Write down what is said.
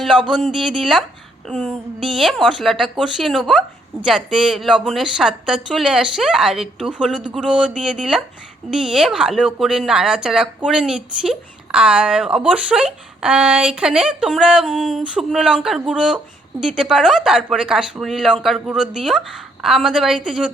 লবণ দিয়ে দিলাম, দিয়ে মশলাটা কষিয়ে নেবো যাতে লবণের স্বাদটা চলে আসে। আর একটু হলুদ গুঁড়োও দিয়ে দিলাম, দিয়ে ভালো করে নাড়াচাড়া করে নিচ্ছি। আর অবশ্যই এখানে তোমরা শুকনো লঙ্কার গুঁড়ো দিতে পারো, তারপরে কাশ্মীরি লঙ্কার গুঁড়ো দিও। আমাদের বাড়িতে যেহেতু।